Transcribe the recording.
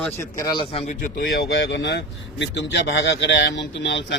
शेतकऱ्याला सांगू इच्छितो, योगायोगानं मी तुमच्या भागाकडे आहे म्हणून तुम्हाला.